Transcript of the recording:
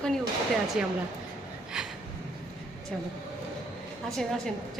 ওখানে উঠতে আছি আমরা। চলো আসেন আসেন।